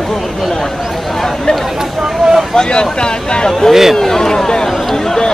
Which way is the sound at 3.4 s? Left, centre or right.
Centre.